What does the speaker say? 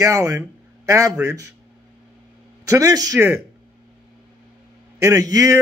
Gallon average to this shit in a year.